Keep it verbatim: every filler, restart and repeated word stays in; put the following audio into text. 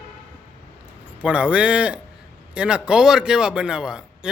પણ હવે એના કવર કેવા બનાવવા?